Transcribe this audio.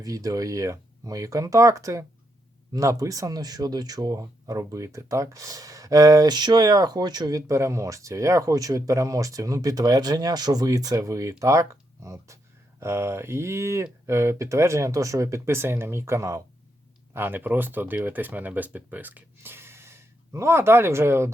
Відео є мої контакти. Написано, що до чого робити. Так? Що я хочу від переможців? Я хочу від переможців, ну, підтвердження, що ви це ви, так? От. І підтвердження того, що ви підписані на мій канал, а не просто дивитесь мене без підписки. Ну, а далі вже.